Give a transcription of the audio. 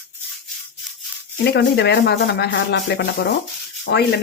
இன்றைக்கி வந்து இதை வேறு மாதிரி தான் நம்ம ஹேரில் அப்ளை பண்ண போகிறோம். ஆயிலில்.